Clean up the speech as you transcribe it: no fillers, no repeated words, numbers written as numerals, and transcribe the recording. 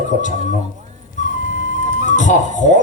ก็ฉันนั้น ข้าขอ